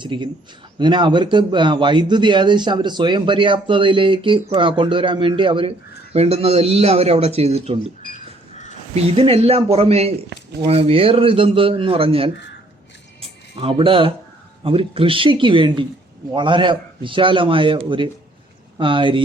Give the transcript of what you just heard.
വെച്ചിരിക്കുന്നു. അങ്ങനെ അവർക്ക് വൈദ്യുതി ഏകദേശം അവർ സ്വയം പര്യാപ്തതയിലേക്ക് കൊണ്ടുവരാൻ വേണ്ടി അവർ വേണ്ടുന്നതെല്ലാം അവരവിടെ ചെയ്തിട്ടുണ്ട്. അപ്പം ഇതിനെല്ലാം പുറമേ വേറൊരു ഇതെന്തെന്ന് പറഞ്ഞാൽ അവിടെ അവർ കൃഷിക്ക് വേണ്ടി വളരെ വിശാലമായ ഒരു.